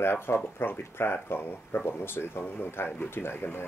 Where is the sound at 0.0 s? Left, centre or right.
Left.